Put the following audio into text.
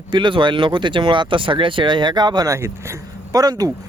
पिलच व्हायला नको, त्याच्यामुळं आता सगळ्या शेळ्या ह्या गाभण आहेत. परंतु